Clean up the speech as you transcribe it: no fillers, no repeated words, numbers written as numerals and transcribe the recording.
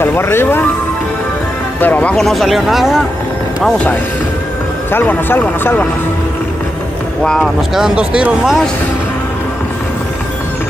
Salvó arriba, pero abajo no salió nada. Vamos ahí. Sálvanos, sálvanos, sálvanos. Wow, nos quedan dos tiros más.